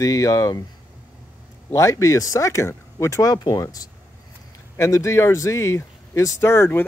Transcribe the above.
The LiteBee is second with 12 points. And the DRZ is third with